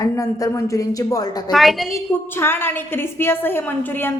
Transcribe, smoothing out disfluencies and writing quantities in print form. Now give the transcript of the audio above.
आणि नंतर मंचुरियनचे बॉल टाकायचे. फायनली खूप छान आणि क्रिस्पी असं हे मंचुरियन.